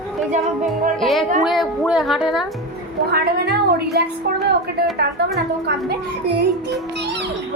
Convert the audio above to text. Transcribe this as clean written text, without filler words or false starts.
এই যে আমার বেঙ্গল। এ কুড়ে কুড়ে হাঁটে না। ও হাঁটবে না, ও রিল্যাক্স করবে, ওকে টানতে হবে না তো ও কাঁদবে। এই।